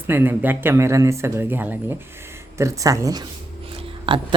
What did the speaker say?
नाही नाही, बॅक कॅमेराने सगळं घ्यायला लागले. तर चालेल. आत्ता.